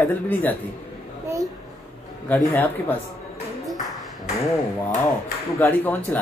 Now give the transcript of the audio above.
पैदल भी नहीं जाती? नहीं। गाड़ी है आपके पास? हाँ जी। ओह वाह, तो गाड़ी कौन चला?